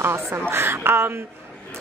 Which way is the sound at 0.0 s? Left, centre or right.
Right.